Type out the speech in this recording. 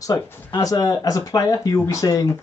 So, as a player, you will be seeing